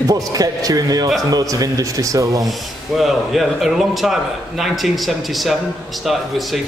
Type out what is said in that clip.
What's kept you in the automotive industry so long? Well, yeah, a long time. 1977, I started with C.